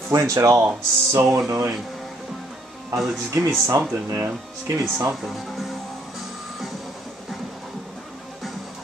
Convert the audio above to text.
Flinch at all. So annoying. I was like, just give me something, man. Just give me something.